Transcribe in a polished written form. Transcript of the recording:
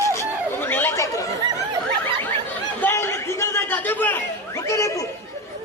তুমি ನೆಲ ಚಕ್ರ. ತಿಂಗಳ ದೆಪ್ಪು ಬೊಕ್ಕ ದೆಪ್ಪು.